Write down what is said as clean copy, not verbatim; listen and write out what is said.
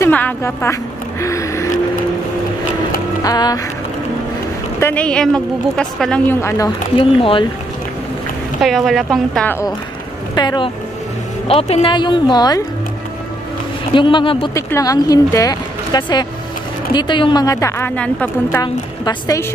Maaga pa. 10 a.m. magbubukas pa lang yung mall. Kaya wala pang tao. Pero open na yung mall. Yung mga butik lang ang hindi. Kasi dito yung mga daanan papuntang bus station.